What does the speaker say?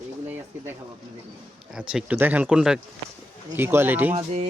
এগুলাই আজকে দেখাবো আপনাদের। আচ্ছা, একটু দেখান কোনটা কি কোয়ালিটি। আমাদের।